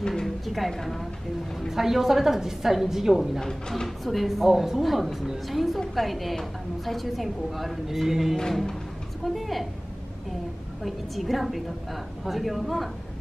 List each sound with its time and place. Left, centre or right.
0.0 s a woman's voice: centre
1.7 s a woman's voice: centre
3.3 s speech: centre
10.8 s speech: centre